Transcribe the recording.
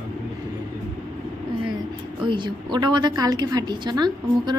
হ্যাঁ, ওই যে ওটা বোধহয় কালকে ফাটিয়েছ না মুখের?